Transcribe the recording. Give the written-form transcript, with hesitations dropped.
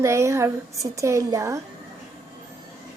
E harfi Stella.